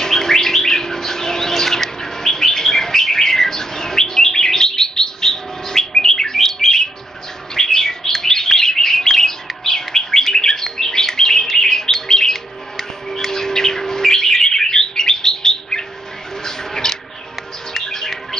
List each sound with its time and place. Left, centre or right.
0.0 s bird: centre
16.4 s a sound: centre
17.8 s bird: centre